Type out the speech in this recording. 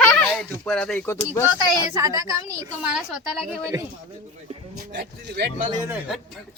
ऊपर आता इको तू. इको काय साधा काम नाही, इको मला स्वतःला घेऊन.